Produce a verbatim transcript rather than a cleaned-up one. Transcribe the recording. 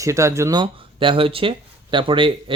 সেটার জন্য দেওয়া হয়েছে। তারপরে।